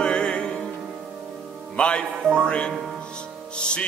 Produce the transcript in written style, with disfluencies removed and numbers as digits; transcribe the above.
My friends, see.